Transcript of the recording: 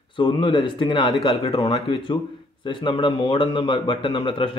So ഒന്നുമില്ല, just ഇങ്ങനെ ആദ്യം കാൽക്കുലേറ്റർ ഓണാക്കി വെച്ചു. ശേഷം നമ്മുടെ മോഡെന്ന ബട്ടൺ നമ്മൾ എത്ര പ്രാവശ്യം